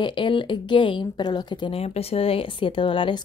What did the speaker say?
El Game, pero los que tienen el precio de 7 dólares.